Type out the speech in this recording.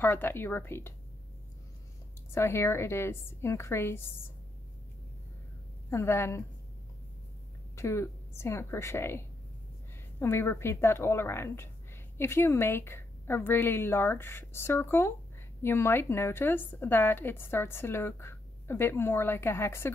Part that you repeat. So here it is increase and then 2 single crochet, and we repeat that all around. If you make a really large circle, you might notice that it starts to look a bit more like a hexagon.